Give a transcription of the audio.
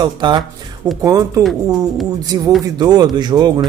Ressaltar o quanto o desenvolvedor do jogo, né,